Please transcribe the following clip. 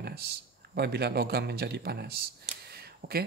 Apabila logam menjadi panas. Okey.